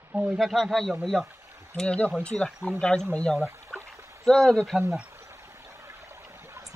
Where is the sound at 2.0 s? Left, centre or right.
Centre.